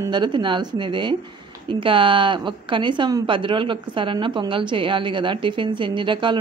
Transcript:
అందరూ తినాల్సినదే. ఇంకా కనీసం 10 రోజులకు ఒక్కసారన్నా పొంగల్ చేయాలి కదా. టిఫిన్స్ ఎన్ని రకాలు.